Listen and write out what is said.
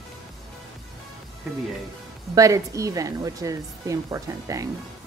Could be 8. But it's even, which is the important thing.